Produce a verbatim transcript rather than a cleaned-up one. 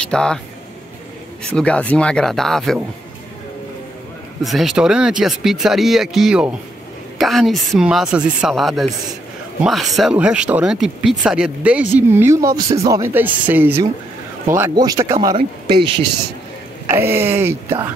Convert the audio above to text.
Está esse lugarzinho agradável. Os restaurantes e as pizzarias aqui, ó. Carnes, massas e saladas. Marcelo Restaurante e Pizzaria desde mil novecentos e noventa e seis, viu? Lagosta, camarão e peixes. Eita!